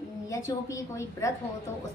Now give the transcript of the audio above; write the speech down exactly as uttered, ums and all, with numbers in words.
या जो भी कोई व्रत हो तो उस।